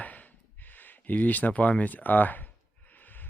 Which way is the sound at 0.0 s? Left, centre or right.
Left.